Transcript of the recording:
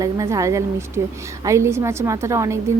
লাগে না, ঝাল ঝাল মিষ্টি হয়। আর ইলিশ মাছের মাথাটা অনেক দিন।